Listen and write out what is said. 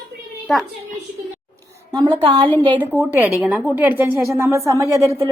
നമ്മൾ കാലിന്റെ ഇത് കൂട്ടിയടിക്കണം. കൂട്ടിയടിച്ചതിന് ശേഷം നമ്മൾ സമചതുരത്തിൽ.